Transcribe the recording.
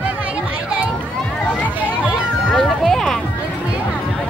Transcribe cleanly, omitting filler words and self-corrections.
Nước mía à?